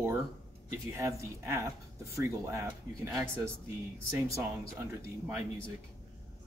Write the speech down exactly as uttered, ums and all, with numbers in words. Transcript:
Or if you have the app, the Freegal app, you can access the same songs under the My Music.